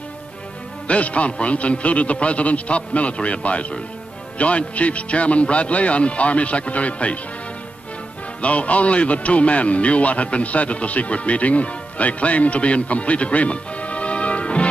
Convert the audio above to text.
This conference included the president's top military advisors, Joint Chiefs Chairman Bradley and Army Secretary Pace. Though only the two men knew what had been said at the secret meeting, they claimed to be in complete agreement.